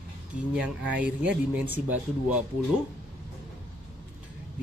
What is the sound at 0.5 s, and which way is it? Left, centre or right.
Speech, centre.